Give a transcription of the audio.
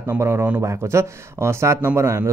नम्बरमा रहनु भएको छ। 7 नम्बरमा हाम्रो।